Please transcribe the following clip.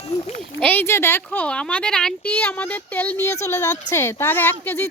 এই যে দেখো, আমাদের আন্টি আমাদের তেল নিয়ে চলে যাচ্ছে, তার 1 কেজি।